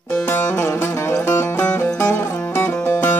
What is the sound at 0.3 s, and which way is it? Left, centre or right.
Music, left.